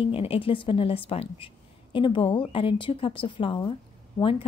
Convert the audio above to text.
An eggless vanilla sponge. In a bowl, add in 2 cups of flour, 1 cup.